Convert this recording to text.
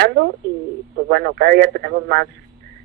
Y pues bueno, cada día tenemos más.